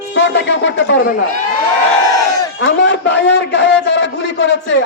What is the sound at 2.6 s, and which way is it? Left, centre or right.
A man's voice, left.